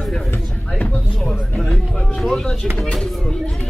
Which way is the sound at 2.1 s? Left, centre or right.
Centre.